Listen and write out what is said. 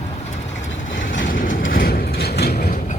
(no speech)